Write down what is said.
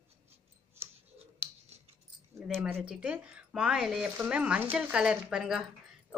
இதே மாதிரி வச்சுக்கிட்டு மா இலை எப்பவுமே மஞ்சள் கலர் பாருங்க.